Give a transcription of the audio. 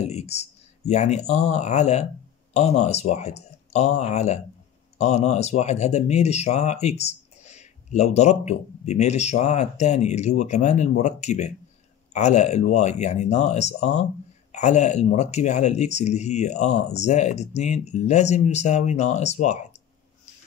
ال X، يعني A على A ناقص 1، A على A ناقص 1، هذا ميل الشعاع X. لو ضربته بميل الشعاع الثاني اللي هو كمان المركبة على ال Y، يعني ناقص A على المركبة على ال X اللي هي A زائد 2، لازم يساوي ناقص 1.